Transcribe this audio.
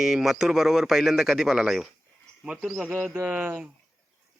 मथुर बरोबर पहिल्यांदा कधी पळाला येऊ? मथुर सगळं.